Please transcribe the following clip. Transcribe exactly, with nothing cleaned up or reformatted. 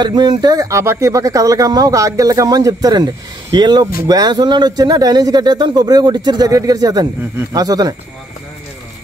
ఉంటే ఆ పక్క ఈ పక్క కదలకమ్మ, ఒక ఆగిళ్ళకమ్మ అని చెప్తారండి. వీళ్ళు గ్యాస్ ఉన్నాడు వచ్చినా డ్రైనేజీ కట్టేస్తాను, కొబ్బరిగా కొట్టించారు జగ్గిరెడ్డి గారి చేతండి ఆ సుతనే.